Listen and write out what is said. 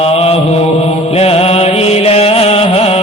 ലാ ഇലാഹ.